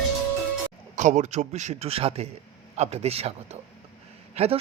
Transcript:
খবর 24x7 আপনাদের স্বাগত। হ্যাঁ।